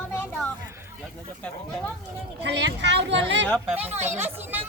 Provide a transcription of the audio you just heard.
แม่ดอก แถลงข่าวด่วนเลย แม่หน่อยแล้วสินั่ง